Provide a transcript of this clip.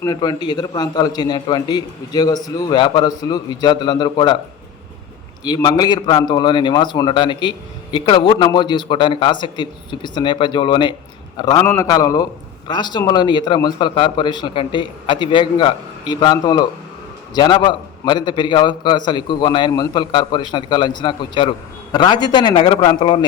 ఉన్నటువంటి ఇతర ప్రాంతాలకు చెందినటువంటి ఉద్యోగస్తులు, వ్యాపారస్తులు, విద్యార్థులందరూ కూడా ఈ మంగళగిరి ప్రాంతంలోనే నివాసం ఉండటానికి, ఇక్కడ ఊరు నమోదు చేసుకోవడానికి ఆసక్తి చూపిస్తున్న నేపథ్యంలోనే రానున్న కాలంలో రాష్ట్రంలోని ఇతర మున్సిపల్ కార్పొరేషన్ల కంటే అతి వేగంగా ఈ ప్రాంతంలో జనాభా మరింత పెరిగే అవకాశాలు ఎక్కువగా ఉన్నాయని మున్సిపల్ కార్పొరేషన్ అధికారులు అంచనాకు వచ్చారు. రాజధాని నగర ప్రాంతంలో.